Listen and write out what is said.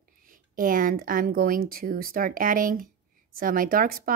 And I'm going to start adding some of my dark spots.